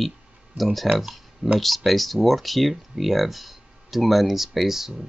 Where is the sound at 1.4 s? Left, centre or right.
Right.